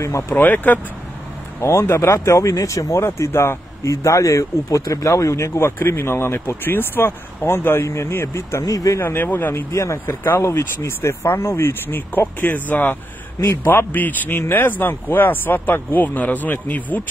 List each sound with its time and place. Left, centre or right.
0.0 s speech: left
0.4 s speech: left
1.6 s a man's voice: left
9.0 s speech: left